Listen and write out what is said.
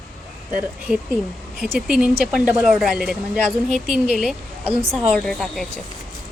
तर हे तीन, ह्याचे तिन्हींचे पण डबल ऑर्डर आलेले आहेत. म्हणजे अजून हे तीन गेले, अजून सहा ऑर्डर टाकायचे.